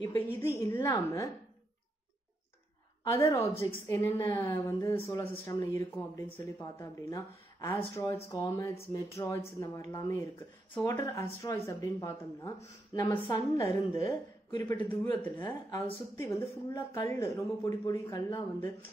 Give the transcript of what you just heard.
இப்போ இது இல்லாமல் அதர் ஆப்ஜெக்ட்ஸ் என்னென்ன வந்து சோலார் சிஸ்டமில் இருக்கும் அப்படின்னு சொல்லி பார்த்தோம் அப்படின்னா ஆஸ்ட்ராய்ட்ஸ், காமெட்ஸ், மெட்ராய்ட்ஸ் இந்த மாதிரிலாமே இருக்குது. So what are asteroids அப்படின்னு பார்த்தோம்னா நம்ம சன்ல இருந்து குறிப்பிட்ட தூரத்தில் அதை சுற்றி வந்து ஃபுல்லாக கல், ரொம்ப பொடி பொடி கல்லாக வந்து